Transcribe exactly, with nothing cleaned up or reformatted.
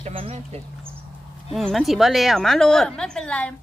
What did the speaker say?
แต่มันไม่เสร็จ อืมมันสิบ่แล้วมาโลด ไม่เป็นไร